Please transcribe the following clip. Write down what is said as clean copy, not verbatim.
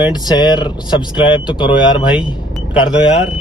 And share subscribe तो करो यार भाई, कर दो यार।